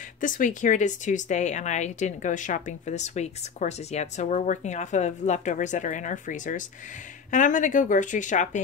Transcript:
This week, here it is Tuesday, and I didn't go shopping for this week's courses yet, so we're working off of leftovers that are in our freezers. And I'm going to go grocery shopping.